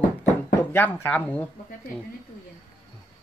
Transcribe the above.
ต้มยำขาหมู มะเขือเทศอยู่ในตู้เย็น